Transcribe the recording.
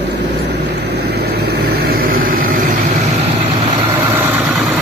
(no speech)